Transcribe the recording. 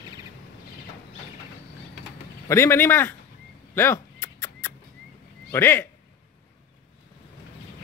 วันนี้มานี่มา เร็ว วันนี้